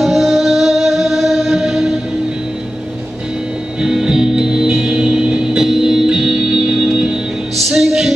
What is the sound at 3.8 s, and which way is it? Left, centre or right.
Music, centre.